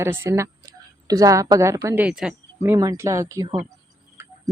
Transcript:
असेल ना? तुझा पगार पण द्यायचा आहे. मी म्हटलं की हो.